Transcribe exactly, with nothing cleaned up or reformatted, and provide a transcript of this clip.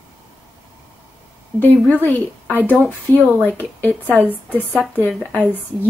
They really, I don't feel like it's as deceptive as